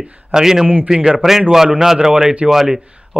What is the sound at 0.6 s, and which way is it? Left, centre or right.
Speech, right.